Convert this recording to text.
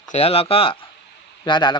เสร็จแล้วเราก็ เวลาดัด